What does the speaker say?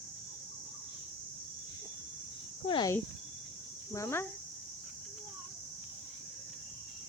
કોણ આવી? મામા.